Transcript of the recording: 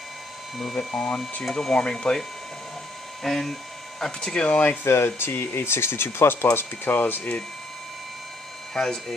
Move it on to the warming plate. And I particularly like the T862 Plus Plus because it has a